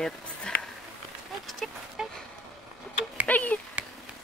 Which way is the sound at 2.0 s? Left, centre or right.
Centre.